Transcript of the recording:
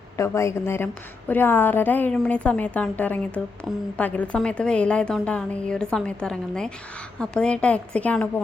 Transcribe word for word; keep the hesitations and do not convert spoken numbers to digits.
കേട്ടോ. വൈകുന്നേരം ഒരു ആറര ഏഴ് മണി സമയത്താണ് കേട്ടോ ഇറങ്ങിയത്. പകൽ സമയത്ത് വെയിലായതുകൊണ്ടാണ് ഈ ഒരു സമയത്ത് ഇറങ്ങുന്നത്. അപ്പോൾ ടാക്സിക്കാണ്.